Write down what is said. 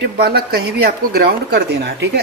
वाला कहीं भी आपको ग्राउंड कर देना है, ठीक है।